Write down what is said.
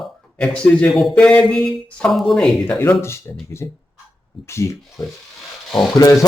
X제곱 빼기 3분의 1이다. 이런 뜻이 되네. 그지? B 구해서. 그래서.